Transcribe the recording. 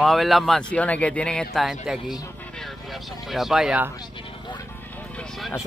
Vamos a ver las mansiones que tienen esta gente aquí. Mira para allá.